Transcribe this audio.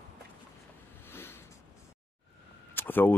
Þó.